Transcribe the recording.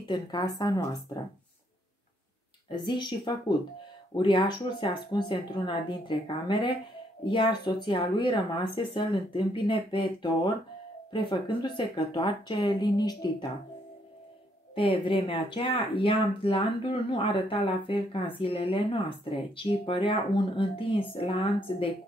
În casa noastră. Zis și făcut. Uriașul se ascunse într-una dintre camere, iar soția lui rămase să-l întâmpine pe Thor, prefăcându-se că toarce liniștită. Pe vremea aceea, Jämtlandul nu arăta la fel ca în zilele noastre, ci părea un întins lanț de